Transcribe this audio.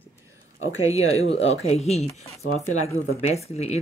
Okay, yeah, it was, okay, he. So I feel like it was a masculine.